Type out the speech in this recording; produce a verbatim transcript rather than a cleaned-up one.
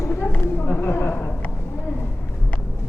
몰랐으니까 몰라.